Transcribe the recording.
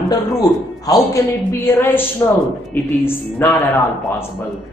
Under root. How can it be irrational? It is not at all possible.